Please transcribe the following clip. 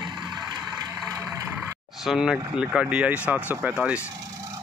Sonalika DI 745।